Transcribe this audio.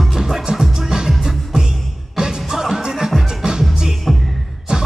깃발치 특출나게 특기 내 집처럼 드나들지 특집.